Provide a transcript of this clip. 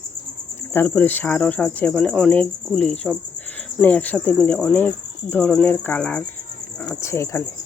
তারপরে সারস আছে, মানে অনেকগুলি সব মানে একসাথে মিলে অনেক ধরনের কালার আছে এখানে।